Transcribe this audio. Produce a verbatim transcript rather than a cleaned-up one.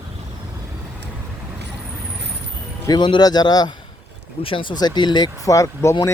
প্রিয় বন্ধুরা, যারা গুলশান society lake park ভ্রমণে।